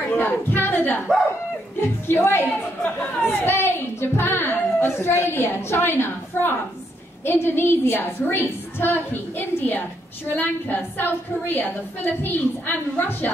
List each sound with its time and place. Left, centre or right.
0.1 s a woman's voice: left